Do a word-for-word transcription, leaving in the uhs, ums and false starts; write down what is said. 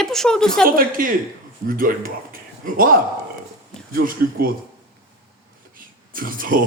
Я пішов до Хто себе. такий? Віддай бабки. А! Ёшкин кот. Це хто?